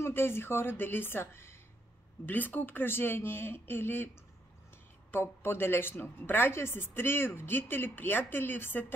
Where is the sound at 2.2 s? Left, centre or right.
Left.